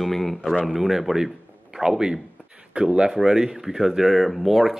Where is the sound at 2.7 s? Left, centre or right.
Right.